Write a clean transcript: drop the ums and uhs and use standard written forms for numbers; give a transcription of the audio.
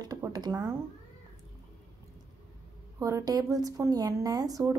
போட்டுக்கலாம். 1 table spoon எண்ணெய் சூடு.